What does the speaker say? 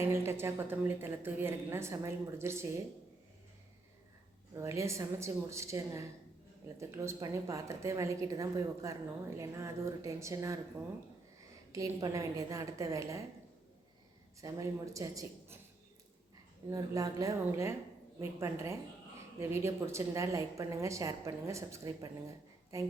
Final டச்சாக கொத்தமல்லி தழை தூவி இறக்குனா சமையல் முடிஞ்சிருச்சு. ஒரு வழியாக சமைச்சு முடிச்சிட்டேங்க. எல்லாத்தையும் க்ளோஸ் பண்ணி பாத்திரத்தையும் விளக்கிட்டு தான் போய் உட்காரணும். இல்லைன்னா அது ஒரு டென்ஷனாக இருக்கும். க்ளீன் பண்ண வேண்டியது தான் அடுத்த வேலை. சமையல் முடிச்சாச்சு. இன்னொரு விலாகில் உங்களை மீட் பண்ணுறேன். இந்த வீடியோ பிடிச்சிருந்தா லைக் பண்ணுங்கள், ஷேர் பண்ணுங்கள், சப்ஸ்கிரைப் பண்ணுங்கள். Thank.